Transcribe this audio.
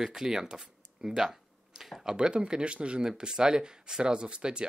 Клиентов. Да. Об этом, конечно же, написали сразу в статье.